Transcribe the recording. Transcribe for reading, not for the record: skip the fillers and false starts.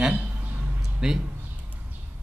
Kan? Ni.